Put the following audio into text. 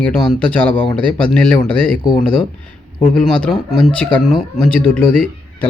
అంతా చాలా బాగుంటుంది. 10 నెలలే ఉంటుంది, ఎక్కువ ఉండదు. కోడిపిల్ల మాత్రం మంచి కన్ను, మంచి దొడ్లోది.